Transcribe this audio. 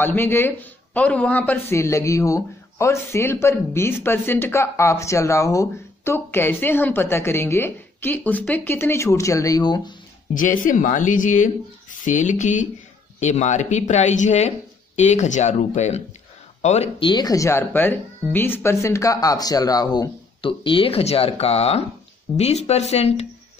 में गए और वहां पर सेल लगी हो और सेल पर 20% का ऑफ चल रहा हो, तो कैसे हम पता करेंगे कि उस पर कितनी छूट चल रही हो। जैसे मान लीजिए सेल की MRP price है 1000 रुपये और 1000 पर 20% का ऑफ चल रहा हो, तो 1000 का 20%।